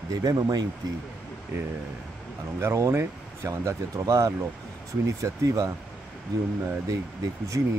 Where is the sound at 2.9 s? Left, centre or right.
Right.